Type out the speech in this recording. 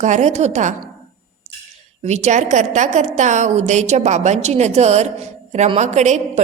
होता. विचार करता करता उदयच्या बाबांची नजर रमाकडे.